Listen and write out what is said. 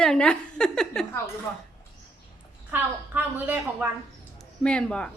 อย่างนะ หิวข้าวอยู่บ่ ข้าวมื้อแรกของวัน แม่นบ่